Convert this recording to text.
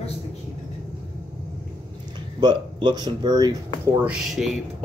But looks in very poor shape.